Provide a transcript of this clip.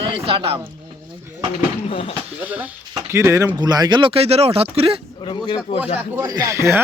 কি রে, এরম গুলাই গেল কাই ধরে হঠাৎ করে? হ্যাঁ।